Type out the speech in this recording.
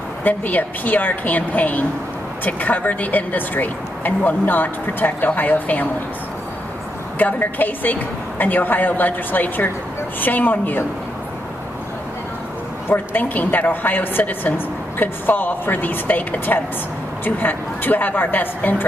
Than be a PR campaign to cover the industry and will not protect Ohio families. Governor Kasich and the Ohio legislature, shame on you for thinking that Ohio citizens could fall for these fake attempts to have our best interests.